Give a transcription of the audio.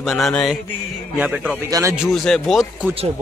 बनाना है, यहाँ पे ट्रॉपिकाना जूस है, बहुत कुछ है।